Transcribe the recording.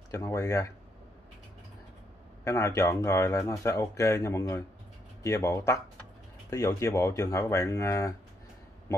Cho nó quay ra. Cái nào chọn rồi là nó sẽ ok nha mọi người. Chia bộ tắt. Thí dụ chia bộ trường hợp các bạn.